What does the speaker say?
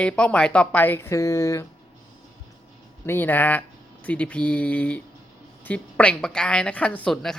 เป้าหมายต่อไปคือ นี่นะฮะ CDP ที่เปล่งประกายนะขั้นสุดนะ